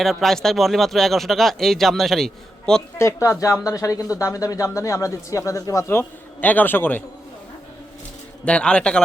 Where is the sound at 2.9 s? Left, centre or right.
Left.